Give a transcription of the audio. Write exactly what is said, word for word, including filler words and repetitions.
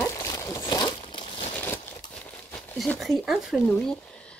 Et ça. J'ai pris un fenouil.